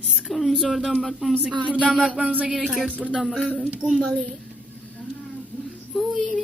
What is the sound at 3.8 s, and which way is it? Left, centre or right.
Speech, centre.